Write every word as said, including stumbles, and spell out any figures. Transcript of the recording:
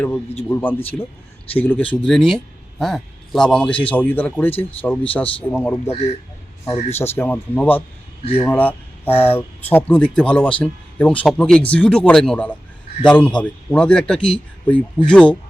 কিছু ভুলভ্রান্তি ছিল, সেগুলোকে শুধরে নিয়ে, হ্যাঁ, ক্লাব আমাকে সেই সহযোগিতাটা করেছে। সৌরভ বিশ্বাস এবং অরূপদাকে, অরূপ বিশ্বাসকে আমার ধন্যবাদ যে ওনারা আহ, স্বপ্ন দেখতে ভালোবাসেন এবং স্বপ্নকে এক্সিকিউটও করেন ওনারা দারুণভাবে। ওনাদের একটা কি ওই পুজো।